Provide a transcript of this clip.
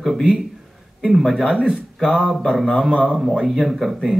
कभी इन मजालिस का बरनामा मुअय्यन करते हैं।